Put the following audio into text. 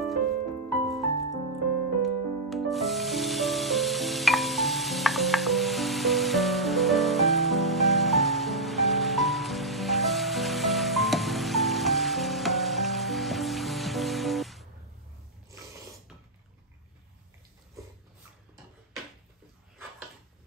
(no speech)